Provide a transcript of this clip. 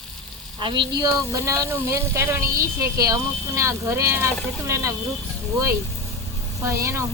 આ વિડીયો બનાવવાનું મેન કારણ એ છે કે અમુકના ઘરે આ સેતુડાના વૃક્ષ હોય પણ એનો.